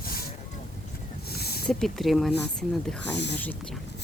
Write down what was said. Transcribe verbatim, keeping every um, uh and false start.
Це підтримує нас і надихає на життя.